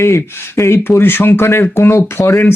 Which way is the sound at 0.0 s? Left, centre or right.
Left.